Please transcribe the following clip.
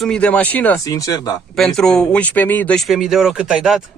De mașină? Sincer, da. Pentru 11.000, 12.000 de euro cât ai dat?